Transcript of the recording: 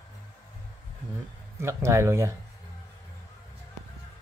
Ngất ngay luôn nha.